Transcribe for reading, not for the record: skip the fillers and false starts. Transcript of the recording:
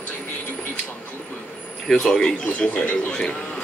就走一个已读不回的路线。